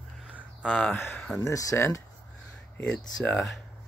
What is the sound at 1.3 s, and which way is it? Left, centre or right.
Speech, left.